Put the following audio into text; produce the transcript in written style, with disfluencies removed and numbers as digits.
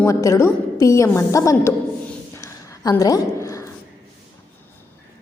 32 PM ಅಂತ ಬಂತು. ಅಂದರೆ.